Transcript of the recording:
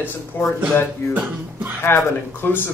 It's important that you have an inclusive